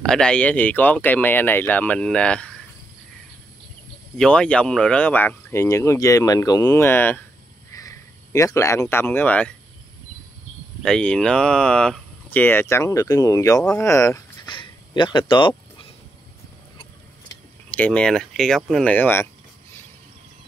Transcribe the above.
Ở đây thì có cây me này là mình gió giông rồi đó các bạn, thì những con dê mình cũng rất là an tâm các bạn, tại vì nó che chắn được cái nguồn gió rất là tốt. Cây me nè, cái gốc nó nè các bạn.